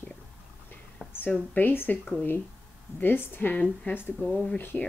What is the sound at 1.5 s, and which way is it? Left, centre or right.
Speech, left.